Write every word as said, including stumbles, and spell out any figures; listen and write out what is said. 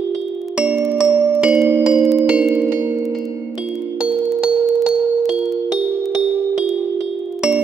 (no speech)